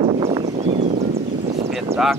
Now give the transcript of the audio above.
Espetáculo.